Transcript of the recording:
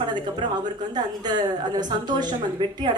பண்ணதுக்கப்புறம் அவருக்கு வந்து அந்த அந்த சந்தோஷம், அந்த வெற்றி.